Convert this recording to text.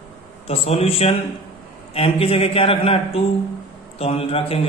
तो solution m की जगह क्या रखना है 2, तो हम रखेंगे।